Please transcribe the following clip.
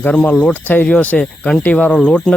ઘરમાં લોટ થઈ રહ્યો છે, ઘંટીવાળો લોટ.